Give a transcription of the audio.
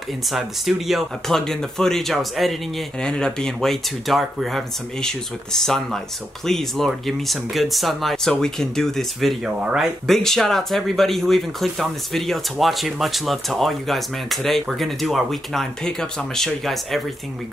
Inside the studio. I plugged in the footage, I was editing it, and it ended up being way too dark. We were having some issues with the sunlight, so please, Lord, give me some good sunlight so we can do this video, alright? Big shout out to everybody who even clicked on this video to watch it. Much love to all you guys, man. Today, we're gonna do our week 9 pickups. I'm gonna show you guys everything we